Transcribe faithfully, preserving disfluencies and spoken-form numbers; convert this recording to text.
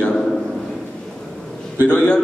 Pero hay algo.